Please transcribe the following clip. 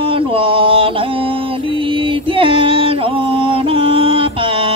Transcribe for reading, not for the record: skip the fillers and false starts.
lùa lơ li tia rô na pa.